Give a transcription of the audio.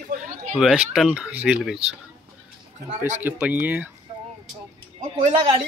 Western railways, यहाँ पे इसके पहिए हैं। कोयला गाड़ी।